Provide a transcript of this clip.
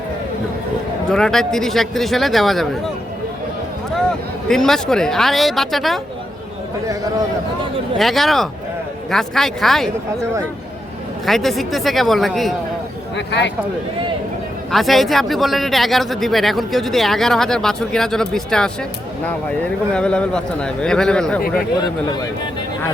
জোড়াটায় 30-31 হলে দেওয়া যাবে, 3 মাস করে। আর এই বাচ্চাটা 11। ঘাস খায়, খায়, খাইতে শিখতেছে কেবল নাকি? আচ্ছা, এই যে আপনি বললেন এটা 11-তে দিবেন, এখন কেউ যদি 11,000 বাছুর কেনার জন্য 20টা আসে? না ভাই, এরকম অ্যাভেলেবেল বাচ্চা নাই ভাই। Available নাই। হুটহাট করে মেলে ভাই।